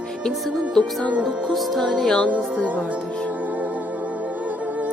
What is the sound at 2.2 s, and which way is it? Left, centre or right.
Speech, right.